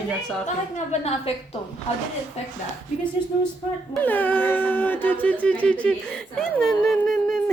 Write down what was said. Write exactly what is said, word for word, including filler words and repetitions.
Bakit nga ba na-affect to? How did it affect that? Because there's no spot. Hello.